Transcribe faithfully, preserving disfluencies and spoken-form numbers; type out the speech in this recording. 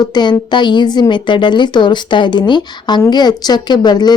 ಅಂತ ಈಸಿ ಮೆಥಡಲ್ಲಿ ತೋರಿಸ್ತಾ ಇದ್ದೀನಿ. ಹಂಗೆ ಹಚ್ಚೋಕ್ಕೆ ಬರಲಿಲ್ಲ.